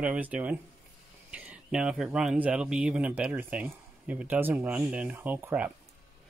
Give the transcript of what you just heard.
What I was doing. Now if it runs, that'll be even a better thing. If it doesn't run, then oh crap.